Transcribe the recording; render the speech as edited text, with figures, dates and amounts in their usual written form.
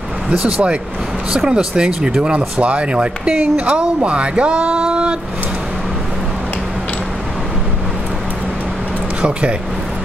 This is like, it's like one of those things when you're doing on the fly and you're like, ding, oh my God. Okay.